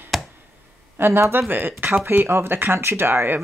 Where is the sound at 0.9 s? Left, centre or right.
Right.